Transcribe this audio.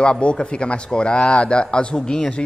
A boca fica mais corada, as ruguinhas